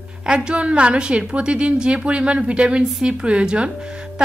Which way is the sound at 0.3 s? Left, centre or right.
Centre.